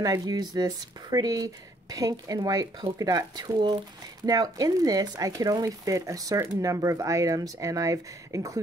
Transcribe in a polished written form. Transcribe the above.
And I've used this pretty pink and white polka dot tulle. Now in this, I could only fit a certain number of items, and I've included